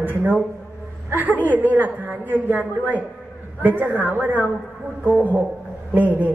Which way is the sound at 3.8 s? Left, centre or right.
Right.